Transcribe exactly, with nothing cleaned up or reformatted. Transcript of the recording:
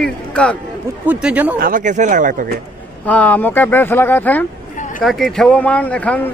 का पूछ पूछ तो जनो। आवा कैसे लगला तोके? हाँ, मोके बेस लगा थे काकि छुआ मान एखन।